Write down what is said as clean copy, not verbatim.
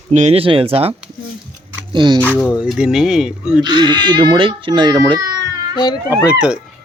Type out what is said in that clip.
నువ్వేం చేసినావు తెలుసా? ఇగో దీన్ని ఇటు ముడి, చిన్న ఇటు ముడి, అప్పుడు ఎక్కుతుంది.